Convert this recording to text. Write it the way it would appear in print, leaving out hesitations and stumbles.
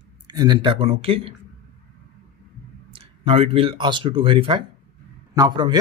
and then tap on OK. Now it will ask you to verify. Now from here,